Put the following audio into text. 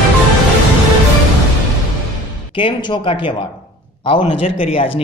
કેમ છો કાઠિયાવાડ? આવો નજર કરીએ આજની.